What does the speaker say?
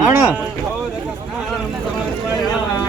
ಅಣ್ಣ.